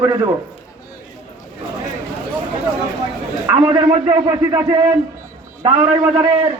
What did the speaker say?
করে দেব। আমাদের মধ্যে উপস্থিত আছেন দাওরাই বাজারের।